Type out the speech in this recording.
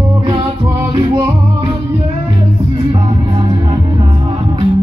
Byatwalibwa Yesu.